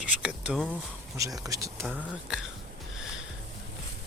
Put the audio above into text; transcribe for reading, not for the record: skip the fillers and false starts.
Troszkę tu, może jakoś to tak.